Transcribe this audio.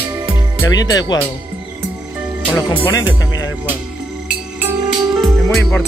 Gabinete adecuado, con los componentes también adecuados. Es muy importante.